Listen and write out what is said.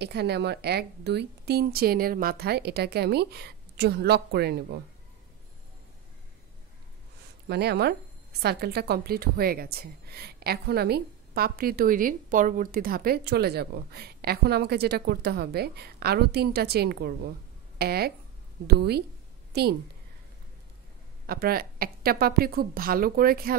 এখানে আমার 1 2 3 চেনের মাথায় এটাকে আমি লক করে নেব, মানে আমার সার্কেলটা কমপ্লিট হয়ে গেছে। এখন আমি পাপড়ি তৈরির পরবর্তী ধাপে চলে যাব। এখন আমাকে যেটা করতে হবে, আরও 3টা চেন করব, 1 2 3। আপনারা একটা পাপড়ি খুব ভালো করে খেয়াল